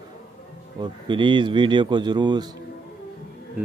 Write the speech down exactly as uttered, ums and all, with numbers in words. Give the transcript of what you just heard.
और please video को ज़रूर।